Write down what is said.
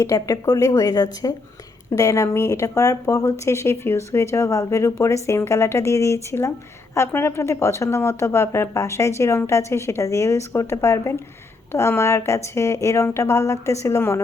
Tap tap করলেই হয়ে যাচ্ছে। দেন আমি এটা করার পর হচ্ছে সেই ফিউজ হয়ে যাওয়া বাল্বের উপরে সেম কালারটা দিয়ে দিয়েছিলাম। আপনারা আপনাদের পছন্দ মতো বা আপনার বাসায় যে রঙটা আছে সেটা দিয়ে ইউজ করতে পারবেন। তো আমার কাছে এই রঙটা ভালো লাগতেছিল, মনে।